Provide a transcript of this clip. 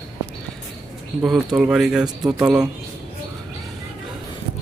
বহুতল বাড়ি গাছ, দোতলা।